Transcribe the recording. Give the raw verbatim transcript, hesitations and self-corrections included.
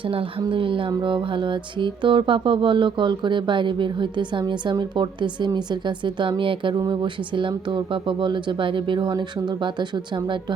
আলহামদুলিল্লাহ, আমরাও ভালো আছি। তো ওর পাপা বললো কল করে বাইরে বের হইতে, সামিয়া সামির পড়তেছে মিসের কাছে। তো আমি একা রুমে বসেছিলাম। তো ওর পাপা বললো যে বাইরে বের, অনেক সুন্দর বাতাস হচ্ছে, আমরা একটু।